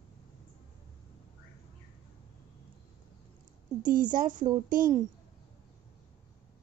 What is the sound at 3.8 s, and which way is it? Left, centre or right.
Speech, right.